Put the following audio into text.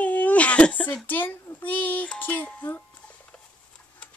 Accidentally kill.